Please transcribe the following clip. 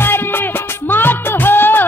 पर मौत हो।